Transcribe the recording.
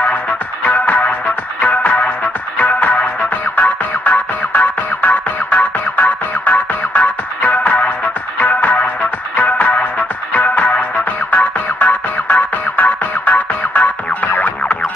(no speech)